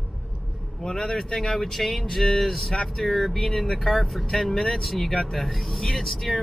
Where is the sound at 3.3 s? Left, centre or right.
Centre.